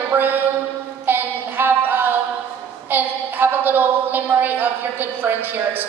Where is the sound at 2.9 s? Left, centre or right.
Right.